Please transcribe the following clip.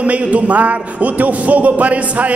Meio do mar, o teu fogo para Israel.